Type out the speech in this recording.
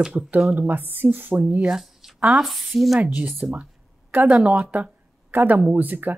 Executando uma sinfonia afinadíssima. Cada nota, cada música.